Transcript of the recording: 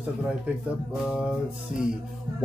Stuff that I picked up, let's see.